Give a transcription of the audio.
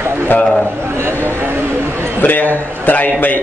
ព្រះត្រៃបិ